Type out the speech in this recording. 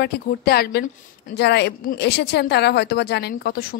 পার্কে ঘুরতে আসবেন, যারা এসেছেন তারা হয়তোবা জানেন কত সুন্দর।